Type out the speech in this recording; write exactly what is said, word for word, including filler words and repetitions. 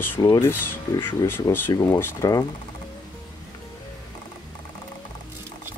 Flores, deixa eu ver se eu consigo mostrar.